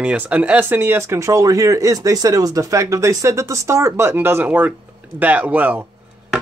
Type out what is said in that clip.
An SNES controller here is, they said it was defective. They said that the start button doesn't work that well.